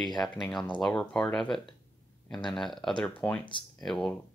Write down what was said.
Happening on the lower part of it, and then at other points it will